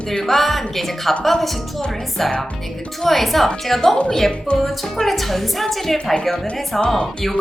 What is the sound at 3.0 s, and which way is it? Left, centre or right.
A woman's voice, centre.